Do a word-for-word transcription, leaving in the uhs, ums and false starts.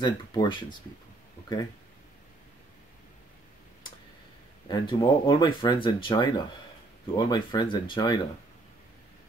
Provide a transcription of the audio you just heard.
And proportions, people, okay? And to all, all my friends in China, to all my friends in China,